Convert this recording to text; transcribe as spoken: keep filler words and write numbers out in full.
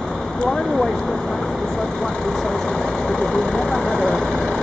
Well, I've always thought that's the Blackpool Social Next because we never had a.